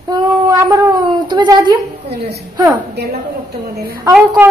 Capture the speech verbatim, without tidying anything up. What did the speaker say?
ଆମର ତୁମେ ଯାହା ଦିଅ। ହଁ, ଆଉ।